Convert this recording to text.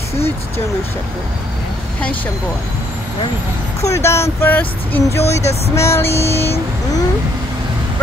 Huge German Shepherd. Handsome boy. Very handsome. Cool down first. Enjoy the smelling.